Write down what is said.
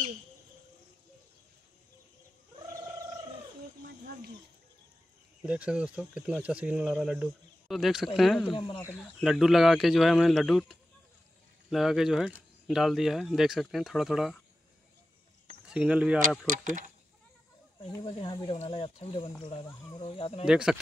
देख सकते हैं दोस्तों कितना अच्छा सिग्नल आ रहा है लड्डू पे। तो देख सकते हैं लड्डू लगा के जो है हमने लड्डू लगा के जो है डाल दिया है। देख सकते हैं थोड़ा थोड़ा सिग्नल भी आ रहा है फ्लोट पे। पहली बार यहाँ वीडियो बना अच्छा वीडियो बन रहा था हमरो याद नहीं। देख सकते।